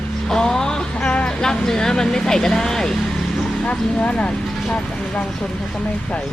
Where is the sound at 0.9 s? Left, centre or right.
Left; by 3.0 s centre.